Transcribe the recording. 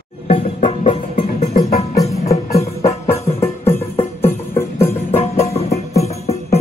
(no speech)